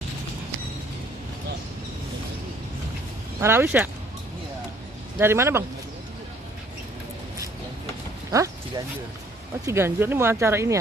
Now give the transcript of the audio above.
Marawis ya? Iya. Dari mana, Bang? Hah? Ciganjur. Oh, Ciganjur. Ini mau acara ini ya?